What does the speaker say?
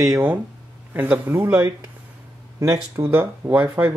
Stay on, and the blue light next to the Wi-Fi.